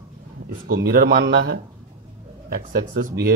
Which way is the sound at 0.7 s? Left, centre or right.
Right.